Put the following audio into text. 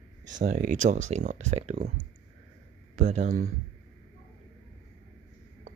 So it's obviously not defectable. But.